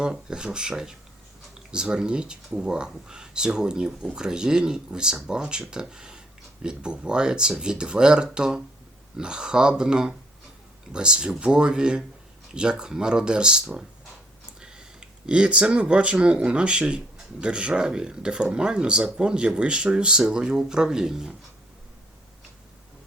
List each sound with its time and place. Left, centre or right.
0.0 s speech: centre